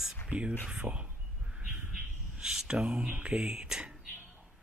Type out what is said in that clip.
Beautiful stone gate.